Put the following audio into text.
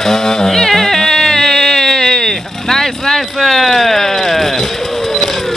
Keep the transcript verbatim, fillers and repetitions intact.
イエーイ、ナイスナイス。